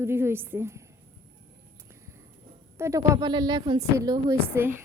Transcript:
চুরি হয়েছে। তো এটা কপালের লেখন ছিল, হয়েছে।